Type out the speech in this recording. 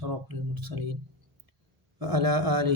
അഷ്റഫിൽ മുർസലീൻ വഅലാ ആലിഹി.